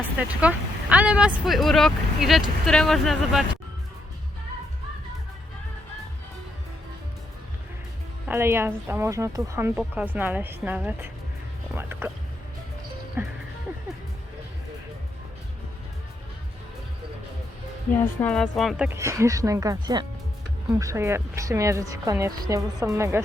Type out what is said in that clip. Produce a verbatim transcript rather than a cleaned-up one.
Miasteczko, ale ma swój urok i rzeczy, które można zobaczyć. Ale jazda, można tu hanboka znaleźć nawet. O matko. Ja znalazłam takie śmieszne gacie. Muszę je przymierzyć koniecznie, bo są mega.